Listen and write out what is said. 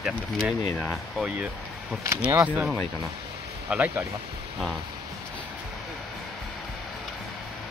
見えねえな。こういう。こっち見えます？こっちの方がいいかな。あ、ライトあります。ああ。